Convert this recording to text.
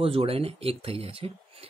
જોડાઈને એક થઈ જાય છે.